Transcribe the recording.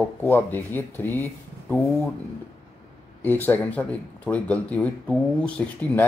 को आप देखिए 3 2, एक सेकंड सर, एक थोड़ी गलती हुई, 269।